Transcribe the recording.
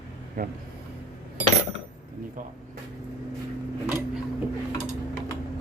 ครับ ตัวนี้ก็ ตัวนี้